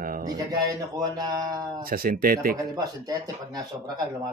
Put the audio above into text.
Hindi kagaya na kuha na Sa synthetic. Na pag halimbawa, synthetic, pag nasobra ka, lumalabas.